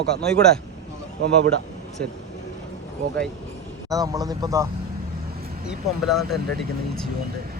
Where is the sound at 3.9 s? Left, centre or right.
Centre.